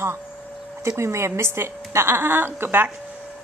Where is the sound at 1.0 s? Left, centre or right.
Right.